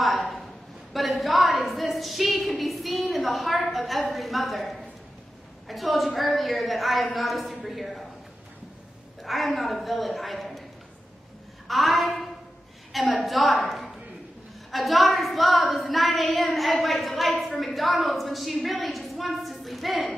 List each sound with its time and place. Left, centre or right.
0.0 s a sound: centre
5.7 s a woman's voice: centre
9.2 s a woman's voice: centre
11.6 s a woman's voice: centre